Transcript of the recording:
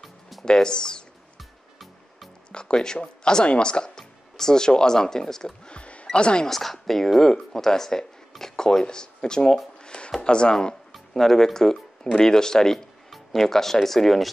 です。かっこいいでしょ。アザンいますか、通称アザンって言うんですけど、アザンいますかっていうお問い合わせ結構多いです。うちもアザンなるべくブリードしたり入荷したりするようにして。